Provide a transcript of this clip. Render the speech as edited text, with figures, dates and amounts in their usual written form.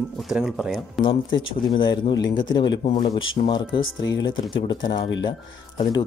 ഉത്തരങ്ങൾ പറയാം. ഒന്നാമത്തെ ചോദ്യം ഇതായിരുന്നു: ലിംഗത്തിന് വലിപ്പമുള്ള പുരുഷന്മാർക്ക് സ്ത്രീകളെ തൃപ്തിപ്പെടുത്താനാവില്ല. അതിന്റെ